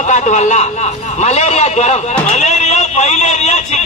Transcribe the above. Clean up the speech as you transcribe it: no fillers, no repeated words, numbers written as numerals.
కాటు వల్ల మలేరియా జ్వరం, మలేరియా, ఫైలేరియా.